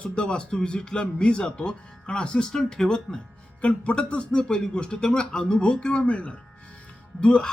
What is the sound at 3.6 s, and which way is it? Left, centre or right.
Speech, left.